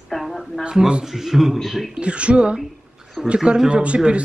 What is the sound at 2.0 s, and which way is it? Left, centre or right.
Speech, right.